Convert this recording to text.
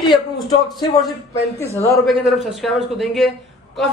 Approve stock सिर्फ और सिर्फ 35,000 रुपए के अंदर हम सब्सक्राइबर्स को देंगे। काफी।